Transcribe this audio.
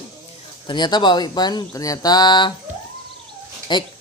Ternyata bawi pan, ternyata.